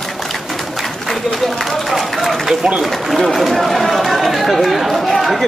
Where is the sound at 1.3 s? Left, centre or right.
Centre.